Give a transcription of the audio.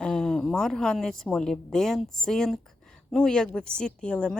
Марганець, молібден, цинк. Ну, якби всі ті елементи.